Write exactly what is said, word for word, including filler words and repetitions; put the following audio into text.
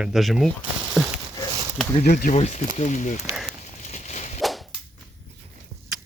Даже мух. И придет войско темное.